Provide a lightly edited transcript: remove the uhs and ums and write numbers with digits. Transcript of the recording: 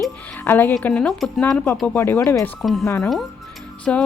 అలాగే ఇక్కడ నేను పుట్నాల పప్పు పొడి కూడా వేసుకుంటున్నాను. సో